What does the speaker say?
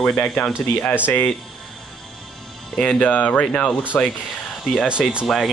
Way back down to the S8, and right now it looks like the S8's lagging.